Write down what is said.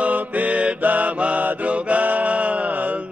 Romper da madrugada.